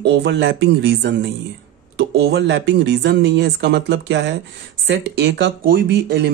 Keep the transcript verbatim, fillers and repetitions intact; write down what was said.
Overlapping region नहीं है। तो ओवरलैपिंग रीजन नहीं है, इसका मतलब क्या है, सेट ए का कोई भी एलिमेंट।